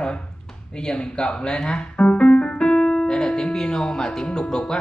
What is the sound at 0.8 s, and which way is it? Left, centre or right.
Speech, centre.